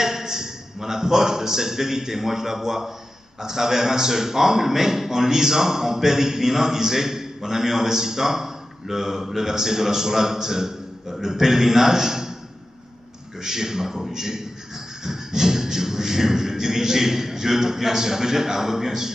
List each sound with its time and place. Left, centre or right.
0.0 s a man's voice: centre
13.4 s a man's voice: centre